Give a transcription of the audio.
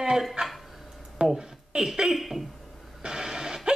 Oh. Hey, stay.